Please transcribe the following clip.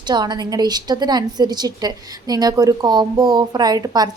ഇഷ്ടമാണ്. നിങ്ങളുടെ ഇഷ്ടത്തിനനുസരിച്ചിട്ട് നിങ്ങൾക്കൊരു കോംബോ ഓഫറായിട്ട്.